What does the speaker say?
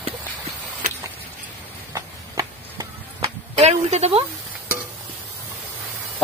এবার উল্টে দেবো।